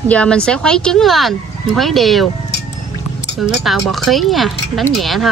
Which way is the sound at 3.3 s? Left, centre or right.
Centre.